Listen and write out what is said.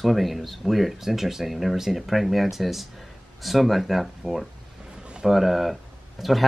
Swimming, and it was weird. It was interesting. I've never seen a praying mantis swim like that before. But that's what